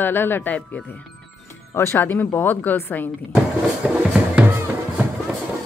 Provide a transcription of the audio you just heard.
अलग अलग टाइप के थे और शादी में बहुत गर्ल्स I थी।